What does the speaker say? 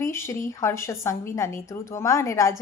શ્રી હર્ષ સંઘવીના નેતૃત્વમાં અને રાજ્ય.